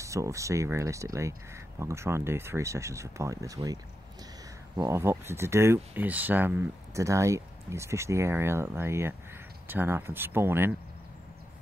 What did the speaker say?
Sort of see realistically. I'm going to try and do 3 sessions for pike this week. What I've opted to do is today is fish the area that they turn up and spawn in.